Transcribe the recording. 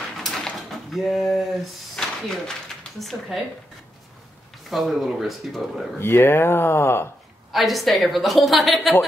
Yes. Cute. Is this okay? Probably a little risky, but whatever. Yeah. I just stay here for the whole night.